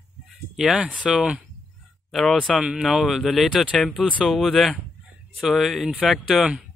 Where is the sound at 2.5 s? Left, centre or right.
Centre.